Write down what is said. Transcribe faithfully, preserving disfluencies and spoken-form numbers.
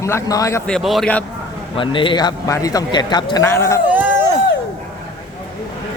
รักน้อยครับเสี่ยโบ๊ทครับ วันนี้ครับมาที่ช่องเจ็ดครับชนะแล้วครับ